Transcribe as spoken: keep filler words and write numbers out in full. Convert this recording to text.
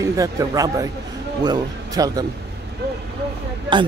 That the rabbi will tell them. And